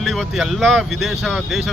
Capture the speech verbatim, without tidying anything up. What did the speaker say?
ಇವತ್ತು ಎಲ್ಲ ವಿದೇಶ ದೇಶ.